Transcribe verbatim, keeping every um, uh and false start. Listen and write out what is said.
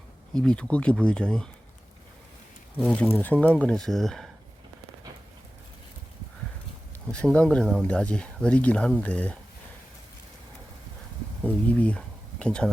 잎이 두껍게 보이죠. 지금 생강근에서 생강근에 나오는데 아직 어리긴 하는데 잎이 괜찮아.